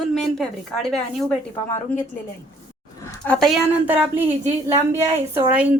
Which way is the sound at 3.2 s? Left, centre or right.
Centre.